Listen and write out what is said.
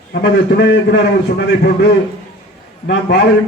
நமது துணை இயக்குனர் அவர்கள் சொன்னதை போன்று நாம் வாழுகின்ற.